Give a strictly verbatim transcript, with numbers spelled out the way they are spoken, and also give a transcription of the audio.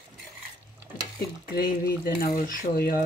Thick gravy, then I will show you.